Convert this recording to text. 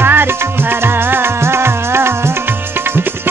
Suhara.